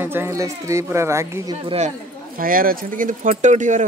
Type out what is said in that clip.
ଚାହିଁଲେ ସ୍ତ୍ରୀ ପୁରା ରାଗିକି ପୁରା ଫାୟାର ଅଛନ୍ତି, କିନ୍ତୁ ଫଟୋ ଉଠେଇବାରେ।